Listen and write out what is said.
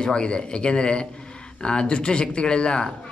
ಏಕೆಂದರೆ ದುಷ್ಟಶಕ್ತಿಗಳೆಲ್ಲ.